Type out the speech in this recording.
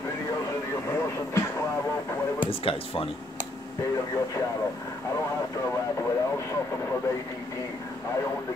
This guy's funny. Of your channel. I don't have to elaborate. I don't suffer from ADD. I own the